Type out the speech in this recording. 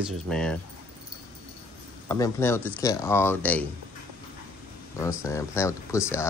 Man. I've been playing with this cat all day. You know what I'm saying? Playing with the pussy.